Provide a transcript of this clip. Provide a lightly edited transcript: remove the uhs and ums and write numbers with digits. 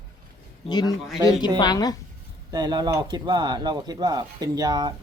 ยืนกินฟางนะ แต่เราก็คิดว่าเป็นยา